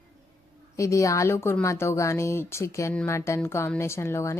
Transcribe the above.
ఇది ఆలు కుర్మాతో కానీ చికెన్ మటన్ కాంబినేషన్లో కానీ.